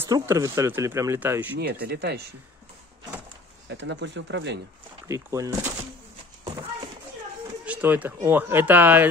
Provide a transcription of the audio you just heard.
Конструктор вертолета или прям летающий? Нет, это летающий. Это на пульте управления. Прикольно. Что это? О, это